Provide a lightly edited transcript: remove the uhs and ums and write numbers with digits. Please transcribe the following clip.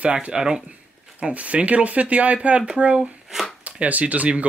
In fact, I don't think it'll fit the iPad Pro. Yeah, see, it doesn't even go.